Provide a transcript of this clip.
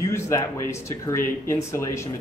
Use that waste to create insulation.